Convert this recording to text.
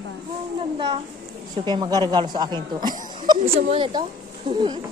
Oh, ang ganda. So kaya magregalo sa akin to. Gusto mo nito?